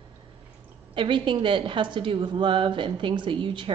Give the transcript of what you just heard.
Everything that has to do with love and things that you cherish.